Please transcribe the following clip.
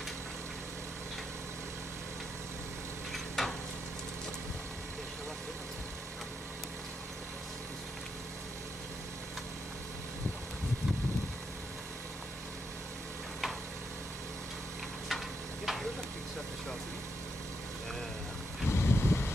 (no speech)